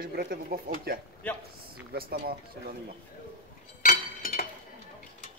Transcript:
Budete oba v autě. Jo. S vestama sundanýma.